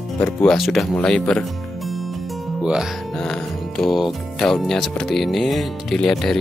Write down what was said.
berbuah, sudah mulai berbuah. Nah, untuk daunnya seperti ini, dilihat dari